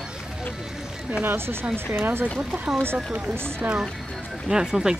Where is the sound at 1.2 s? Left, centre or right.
Right.